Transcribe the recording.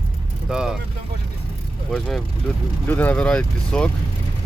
Так. Ми будемо важити. Ось люди набирають пісок.